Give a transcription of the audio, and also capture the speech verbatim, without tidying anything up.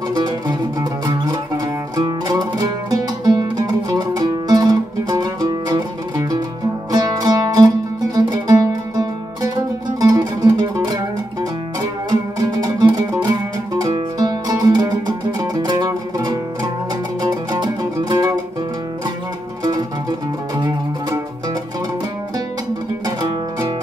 (no speech)